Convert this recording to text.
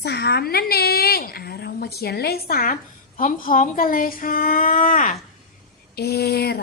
3 นั่นเองเรามาเขียนเลข 3 พร้อมๆกันเลยค่ะ เอ